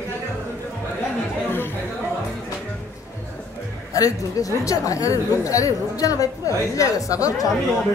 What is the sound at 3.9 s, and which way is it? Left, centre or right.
A woman's voice, left.